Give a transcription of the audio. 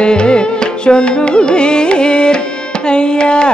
சொல்லுவீர் ஐயா.